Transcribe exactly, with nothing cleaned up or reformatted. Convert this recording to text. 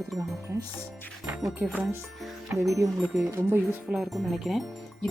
கொடுத்துருக்காங்க friends. Okay friends, இந்த video உங்களுக்கு ரொம்ப யூஸ்ஃபுல்லாக இருக்கும்னு நினைக்கிறேன்.